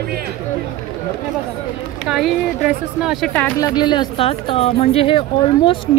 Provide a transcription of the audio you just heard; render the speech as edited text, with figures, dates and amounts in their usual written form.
हे बघा, काही ड्रेसेसना असे टॅग लागलेले असतात, म्हणजे हे ऑलमोस्ट.